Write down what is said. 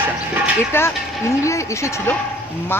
এটা ইন্ডিয়ায় এসেছিল।